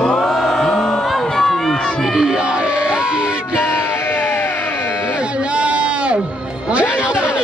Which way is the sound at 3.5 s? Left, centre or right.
Left.